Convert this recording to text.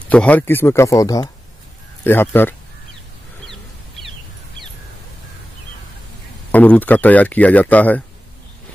तो हर किस्म का पौधा यहाँ पर अमरूद का तैयार किया जाता है।